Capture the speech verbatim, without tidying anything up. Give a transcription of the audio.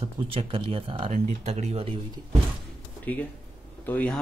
सब कुछ चेक कर लिया था, R N D तगड़ी वाली हुई थी, ठीक है। तो यहाँ।